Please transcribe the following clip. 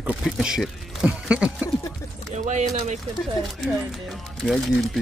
Go pick me shit. Yeah, why you not make a try then? Yeah, give him.